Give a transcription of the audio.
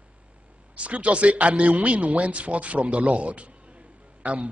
Scripture say, and a wind went forth from the Lord and